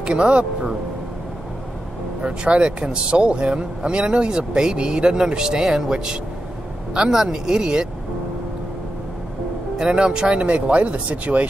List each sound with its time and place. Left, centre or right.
0.0 s speech: right
2.2 s speech: right
9.8 s speech: centre; by 11.4 s right